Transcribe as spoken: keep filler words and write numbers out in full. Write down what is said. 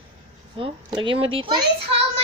Oh, lagay mo dito. What is how